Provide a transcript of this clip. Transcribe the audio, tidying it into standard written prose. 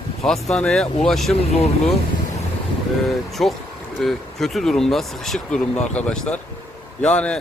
Hastaneye ulaşım zorluğu çok kötü durumda, sıkışık durumda arkadaşlar. Yani.